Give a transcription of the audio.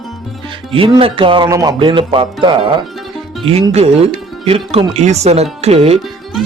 என்ன காரணம் அப்படின்னு பார்த்தா, இங்கு இருக்கும் ஈசனுக்கு